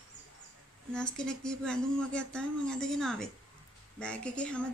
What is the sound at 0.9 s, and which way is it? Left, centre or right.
Speech, centre.